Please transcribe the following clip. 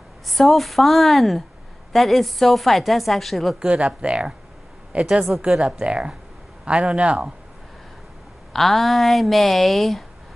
So fun. That is so fun. It does actually look good up there. It does look good up there. I don't know. I may.